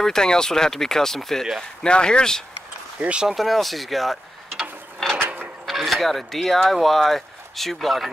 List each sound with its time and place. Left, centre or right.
0.0 s speech: centre
3.0 s speech: right
3.3 s speech: centre
5.0 s mechanisms: centre
5.7 s speech: centre